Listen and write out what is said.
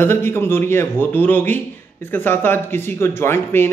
नज़र की कमज़ोरी है वो दूर होगी। इसके साथ साथ किसी को जॉइंट पेन।